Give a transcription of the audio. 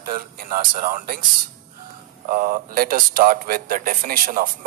In our surroundings. Let us start with the definition of